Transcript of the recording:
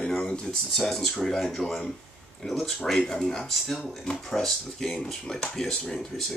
You know, it's Assassin's Creed. I enjoy them. And it looks great. I mean, I'm still impressed with games from like the PS3 and 360.